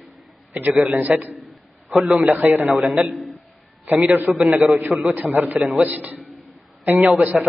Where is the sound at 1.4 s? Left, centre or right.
Centre.